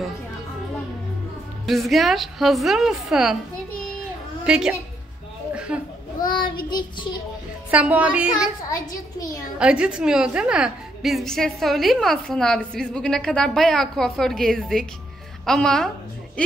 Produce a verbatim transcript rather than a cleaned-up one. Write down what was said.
Rüzgar, hazır mısın? Peki. Bu abideki Sen bu abiyi makas acıtmıyor. Acıtmıyor değil mi? Biz bir şey söyleyeyim mi Aslan abisi? Biz bugüne kadar bayağı kuaför gezdik. Ama